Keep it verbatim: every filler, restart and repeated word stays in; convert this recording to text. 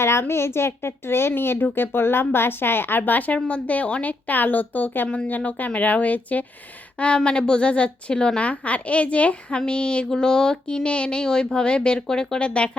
আর আমি এই যে একটা ট্রে নিয়ে ঢুকে পড়লাম বাসায়। আর বাসার মধ্যে অনেকটা আলো, তো কেমন যেন ক্যামেরা হয়েছে, মানে বোঝা যাচ্ছিল না। আর এই যে আমি এগুলো কিনে এনেই ওইভাবে বের করে করে দেখা।